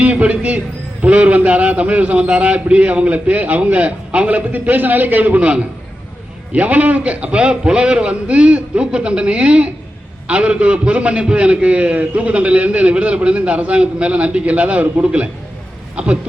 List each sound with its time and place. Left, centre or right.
0.0 s a man's voice: right